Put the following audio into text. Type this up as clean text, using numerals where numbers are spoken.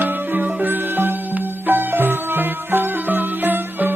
(no speech)